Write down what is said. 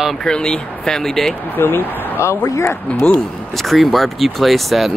Currently family day, you feel me? We're here at Moon, this Korean barbecue place that